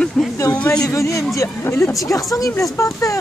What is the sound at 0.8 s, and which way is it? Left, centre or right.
Speech, left.